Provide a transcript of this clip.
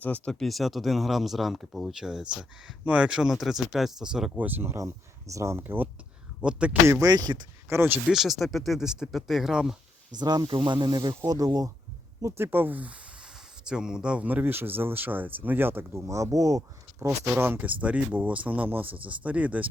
Це 151 грам з рамки виходить. Ну, а якщо на 35, 148 грам з рамки. От такий вихід. Коротше, більше 155 грам з рамки у мене не виходило. Ну, типа в цьому, да, в мерві щось залишається. Ну, я так думаю. Або просто рамки старі, бо основна маса це старі, десь.